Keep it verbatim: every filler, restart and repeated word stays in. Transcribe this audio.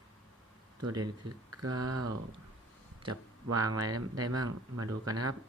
ตัวเด่นคือเก้า จับวางอะไรได้มั่งมาดูกันนะครับ